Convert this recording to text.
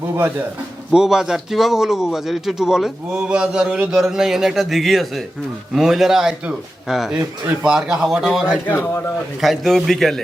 বউবাজার। বউবাজার কিভাবে হলো বউবাজার, এটা একটু বলেন। বউবাজার হইলো ধরেন না, এনে একটা দিঘি আছে, মহিলারা আইতো, এই পার্কে হাওয়া টাওয়া খাইতো বিকেলে।